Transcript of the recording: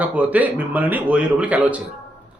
కాకపోతే మిమ్మల్ని OYO రూములకి allow చేయరు.